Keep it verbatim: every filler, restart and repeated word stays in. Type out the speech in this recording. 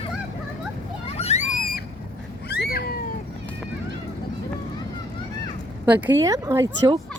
Bakayım. Ay çok.